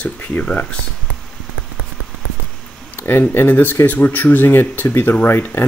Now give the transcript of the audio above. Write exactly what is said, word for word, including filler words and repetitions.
To p of x. And, and in this case, we're choosing it to be the right